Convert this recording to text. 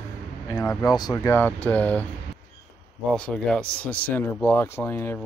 And I've also got cinder blocks laying